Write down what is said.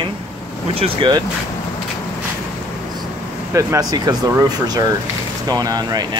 Which is good. It's a bit messy because the roofers are, it's going on right now.